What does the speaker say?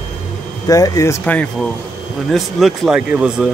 That is painful. And this looks like it was a